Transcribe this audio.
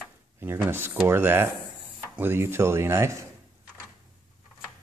And you're going to score that with a utility knife.